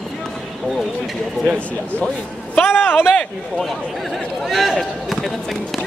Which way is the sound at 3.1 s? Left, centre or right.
Centre.